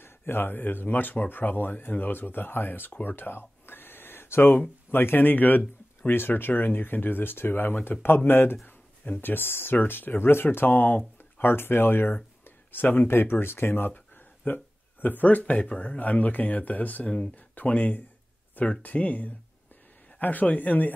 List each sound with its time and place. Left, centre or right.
0.0 s speech: left
2.9 s a sound: left
4.9 s speech: left
14.4 s speech: left